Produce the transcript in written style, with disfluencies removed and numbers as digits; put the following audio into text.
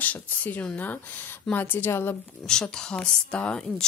Շատ սիրուն է, մատերիալը շատ հաստ է, ինձ։